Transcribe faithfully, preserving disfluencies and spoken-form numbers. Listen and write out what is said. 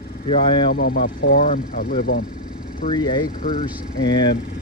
Here I am on my farm. I live on three acres and